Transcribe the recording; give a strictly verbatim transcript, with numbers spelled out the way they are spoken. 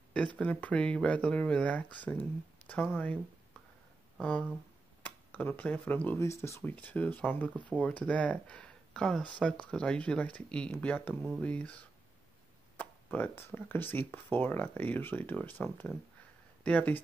It's been a pretty regular, relaxing time. Um, gonna plan for the movies this week too, so I'm looking forward to that. Kinda sucks 'cause I usually like to eat and be at the movies, but I could just eat before like I usually do or something. They have these